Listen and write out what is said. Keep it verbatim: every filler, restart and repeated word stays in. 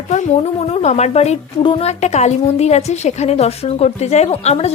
তারপর মনু মনুর মামার বাড়ির পুরনো একটা কালী মন্দির আছে, সেখানে দর্শন করতে যাই এবং আমরা।